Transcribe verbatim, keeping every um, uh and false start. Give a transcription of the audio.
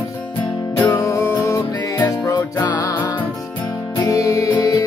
Nucleus, protons.